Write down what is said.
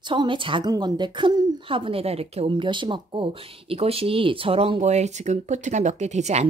처음에 작은 건데 큰 화분에다 이렇게 옮겨 심었고, 이것이 저런 거에 지금 포트가 몇 개 되지 않.